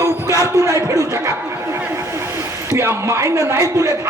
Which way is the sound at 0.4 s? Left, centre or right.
Right.